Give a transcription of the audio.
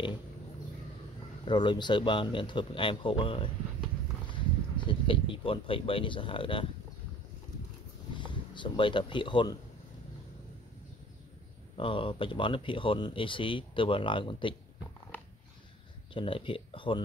រលុយមិនសូវបានមានធ្វើបង្អែមហូបហើយសេដ្ឋកិច្ច2023នេះសាហាវណាស់សំបីតាភាគហ៊ុនបច្ចុប្បន្ននេះភាគហ៊ុន AC ទើបឡើងបន្តិចចំណែកភាគហ៊ុន។